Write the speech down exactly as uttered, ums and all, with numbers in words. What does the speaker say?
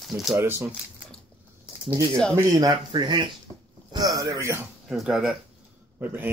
Let me try this one. Let me get you. Let me get you a napkin for your hands. Oh, there we go. Here, grab that. Wipe your hands.